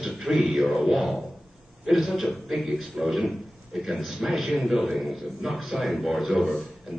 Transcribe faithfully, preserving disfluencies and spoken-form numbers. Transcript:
A tree or a wall. It is such a big explosion, it can smash in buildings and knock signboards over and